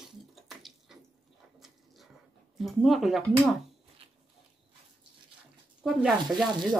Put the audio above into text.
อยากเมือก็อยากเมือ ความย้านก็ย้านอยู่ด